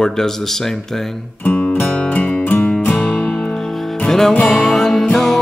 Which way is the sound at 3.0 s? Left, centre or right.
Left.